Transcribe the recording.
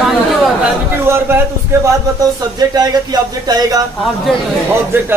Transitive verb है। तो उसके बाद बताओ सब्जेक्ट आएगा कि ऑब्जेक्ट आएगा? ऑब्जेक्ट।